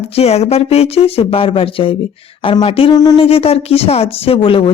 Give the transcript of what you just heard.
যে একবার পেয়েছে সে বারবার চাইবে। আর মাটির উনুনে যে তার কি স্বাদ সে বলে।